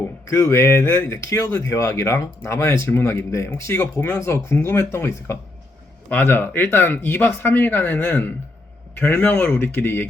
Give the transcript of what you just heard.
그 외에는 이제 키워드 대화하기랑 나만의 질문하기인데 혹시 이거 보면서 궁금했던 거 있을까? 맞아. 일단 2박 3일간에는 별명을 우리끼리.